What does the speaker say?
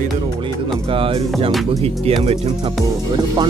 ചെയ്ത് റോൾ ചെയ്ത് നമുക്ക് ആ ഒരു ജമ്പ് ഹിറ്റ് ചെയ്യാൻ പറ്റും. അപ്പോൾ ഒരു ഫൺ.